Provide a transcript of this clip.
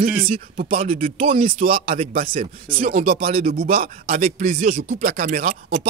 Ici pour parler de ton histoire avec Bassem. Si on doit parler de Booba, avec plaisir, je coupe la caméra, on parle.